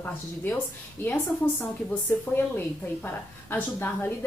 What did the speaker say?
Parte de Deus, e essa função que você foi eleita aí para ajudar na liderança.